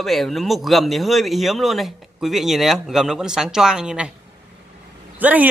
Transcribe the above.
Bệ nó mục gầm thì hơi bị hiếm luôn này. Quý vị nhìn thấy không? Gầm nó vẫn sáng choang như này. Rất là hiếm.